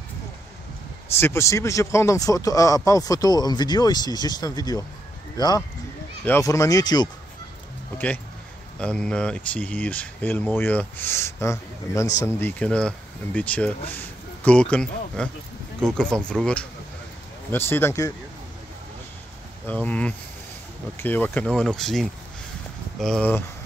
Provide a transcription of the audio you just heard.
C'est possible, je prends une photo, pas une photo, une vidéo ici, juste une vidéo. Ja? Ja, voor mijn YouTube. Oké. En ik zie hier heel mooie mensen die kunnen een beetje koken. Hè? Koken van vroeger. Merci, dank u. Oké, wat kunnen we nog zien?